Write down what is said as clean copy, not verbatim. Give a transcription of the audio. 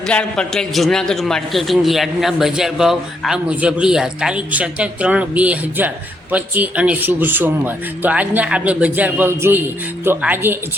Sardar Patel Junagadh marketing યાર્ડના બજાર ભાવ આ મુજબ રહ્યા. તારીખ 17/3/2025 અને શુભ સોમવાર. તો આજના આપણે બજાર ભાવ જોઈએ તો આજે.